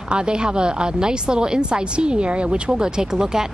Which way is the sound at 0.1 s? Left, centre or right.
Centre.